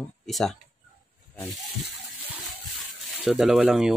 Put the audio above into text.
isa. Yan. So dalawa lang yung